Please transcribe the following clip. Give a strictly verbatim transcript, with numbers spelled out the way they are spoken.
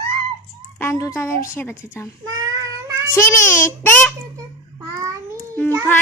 Ben dudağına bir şey batacağım. Şimdi de.